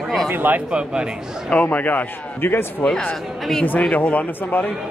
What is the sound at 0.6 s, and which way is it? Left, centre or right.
Speech, centre.